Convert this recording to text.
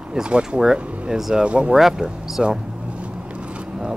is what we're after. So.